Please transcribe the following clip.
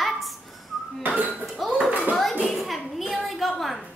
Oh, the wallabies have nearly got one.